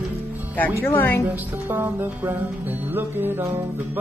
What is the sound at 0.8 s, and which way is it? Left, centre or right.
Speech, left.